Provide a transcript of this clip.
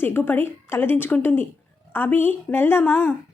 సిగ్గుపడి తలదించుకుంటుంది. అభి, వెళ్దామా?